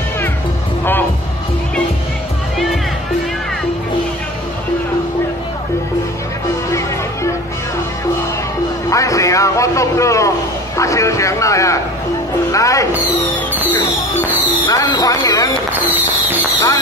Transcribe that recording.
好。歹势啊，我动作咯，啊，相成来啊，来，咱欢迎。咱。